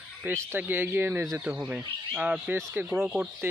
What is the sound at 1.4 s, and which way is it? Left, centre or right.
Speech, centre.